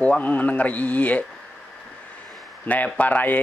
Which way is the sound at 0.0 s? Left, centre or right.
Left.